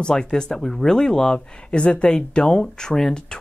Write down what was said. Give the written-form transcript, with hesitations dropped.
Like this that we really love is that they don't trend.